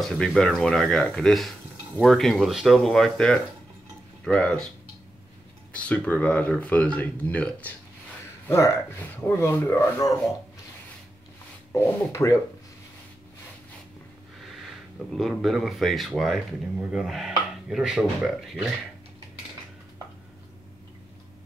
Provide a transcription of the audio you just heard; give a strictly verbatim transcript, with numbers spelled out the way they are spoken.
It'd be better than what I got, 'cause this working with a stubble like that drives Supervisor Fuzzy nuts. All right, we're gonna do our normal, normal prep of a little bit of a face wipe, and then we're gonna get our soap out here.